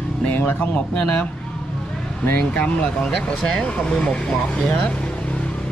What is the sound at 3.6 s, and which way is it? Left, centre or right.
Speech, left.